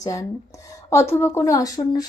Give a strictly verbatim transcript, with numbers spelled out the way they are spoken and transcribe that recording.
যান, অথবা কোনো আসন্ন।